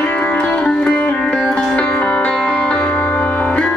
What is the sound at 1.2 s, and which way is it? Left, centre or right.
Sitar, centre.